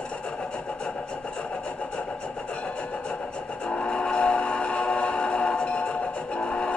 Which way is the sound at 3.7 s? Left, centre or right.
Left.